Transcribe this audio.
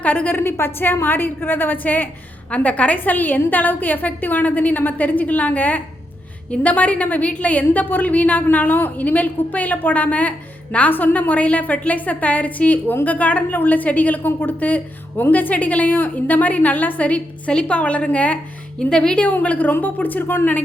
கருகருன்னு பச்சையாக மாறி இருக்கிறத வச்சே அந்த கரைசல் எந்த அளவுக்கு எஃபெக்டிவானதுன்னு நம்ம தெரிஞ்சுக்கலாங்க. இந்த மாதிரி நம்ம வீட்டில் எந்த பொருள் வீணாகுனாலும் இனிமேல் குப்பையில் போடாமல் நான் சொன்ன முறையில் ஃபெர்டிலைசர் தயாரித்து உங்கள் கார்டனில் உள்ள செடிகளுக்கும் கொடுத்து உங்கள் செடிகளையும் இந்த மாதிரி நல்லா செழிப்பாக வளருங்க. இந்த வீடியோ உங்களுக்கு ரொம்ப பிடிச்சிருக்கும்னு நினைக்கிறேன்.